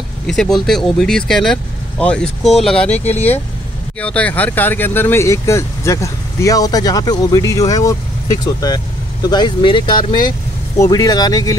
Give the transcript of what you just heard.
इसे बोलते हैं OBD scanner. और इसको लगाने के लिए क्या होता है, हर कार के अंदर में एक जगह दिया होता है जहाँ पे OBD जो है वो फिक्स होता है। तो गाइज़ मेरे कार में OBD लगाने के लिए।